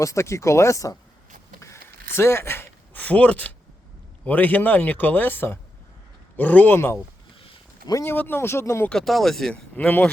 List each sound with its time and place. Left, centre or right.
0.0 s speech: left
1.6 s a sound: left; by 3.5 s centre
4.3 s speech: left
8.0 s speech: left
8.9 s speech: centre
9.7 s speech: left